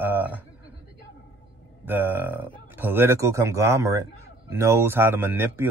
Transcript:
the political conglomerate knows how to manipulate.